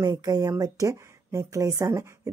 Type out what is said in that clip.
Make ചെയ്യാൻ പറ്റിയ നെക്ലേസാണ്.